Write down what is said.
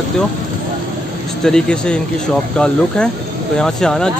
सकते हो इस तरीके से इनकी शॉप का लुक है। तो यहाँ से आना।